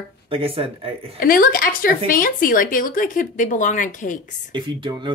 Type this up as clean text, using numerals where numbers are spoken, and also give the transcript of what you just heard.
Like I said, and they look extra fancy. Like they look like they belong on cakes. If you don't know